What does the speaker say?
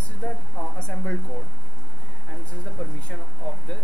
This is the assembled code, and this is the permission of the.